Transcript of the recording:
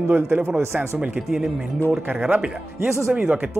El teléfono de Samsung el que tiene menor carga rápida. Y eso es debido a que